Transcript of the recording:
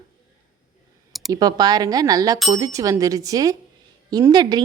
இப்போ பாருங்கள், நல்லா கொதிச்சு வந்துருச்சு. இந்த ட்ரிங்க்.